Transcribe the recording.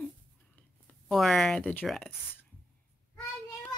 Or the dress?